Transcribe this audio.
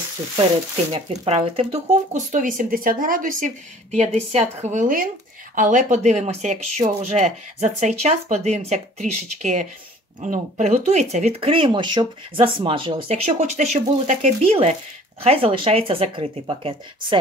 Перед тим, як відправити в духовку, 180 градусів, 50 хвилин. Але подивимося, якщо вже за цей час, подивимося, як трішечки, ну, приготується, відкриємо, щоб засмажилося. Якщо хочете, щоб було таке біле, хай залишається закритий пакет. Все.